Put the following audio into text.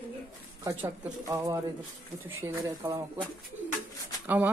Kaçaktır, avaredir, bu tür şeyleri yakalamakla. Ama